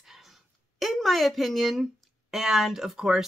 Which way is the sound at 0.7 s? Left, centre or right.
Centre.